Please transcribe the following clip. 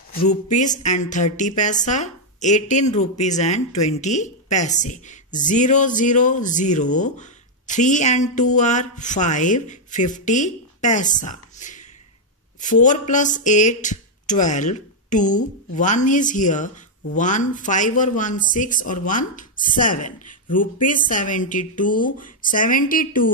Rupees and 30 paisa, 18 rupees and 20 paise. 0 0 0, 3 and 2 are 5, 50 paisa. 4 plus 8, 12, 2, 1 is here, 1, 5 or 1, 6 or 1, 7. Rupees 72, 72.